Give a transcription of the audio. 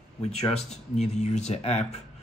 We just need to use the app.